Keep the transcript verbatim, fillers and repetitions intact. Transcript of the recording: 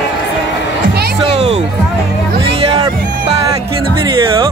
So, we are back in the video.